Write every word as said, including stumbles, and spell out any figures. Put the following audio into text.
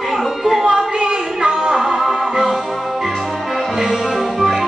赶紧啊！